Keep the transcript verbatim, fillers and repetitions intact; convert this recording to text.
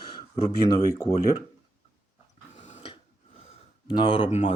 Рубіновий колір. На аромат.